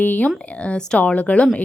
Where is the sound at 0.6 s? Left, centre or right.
Centre.